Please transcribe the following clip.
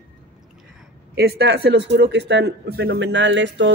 Esta, se los juro que están fenomenales.